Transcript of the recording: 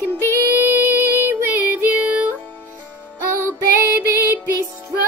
Can be with you. Oh, baby, be strong.